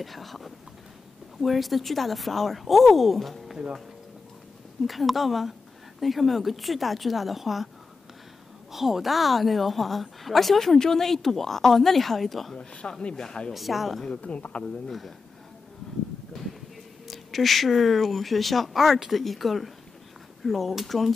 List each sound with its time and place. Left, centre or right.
0.0 s speech: centre
4.8 s speech: centre
8.7 s speech: centre
13.1 s speech: centre
13.5 s speech: centre
14.0 s speech: left
14.9 s speech: centre
17.1 s speech: centre